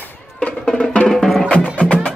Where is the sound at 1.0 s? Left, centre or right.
Centre.